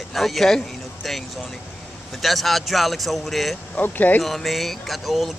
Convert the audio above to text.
Not yet. Ain't no things on it. But that's hydraulics over there. Okay. You know what I mean? Got all the